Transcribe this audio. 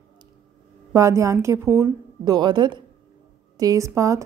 बादियान के फूल 2 अदद, तेज़पात।